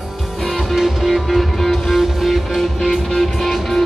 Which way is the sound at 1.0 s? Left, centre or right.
Centre.